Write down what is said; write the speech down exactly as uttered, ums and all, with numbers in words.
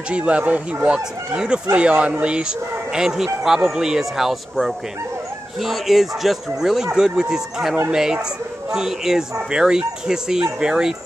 Level. He walks beautifully on leash, and he probably is housebroken. He is just really good with his kennel mates. He is very kissy, very